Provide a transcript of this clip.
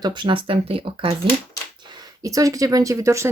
To przy następnej okazji. I coś, gdzie będzie widoczne.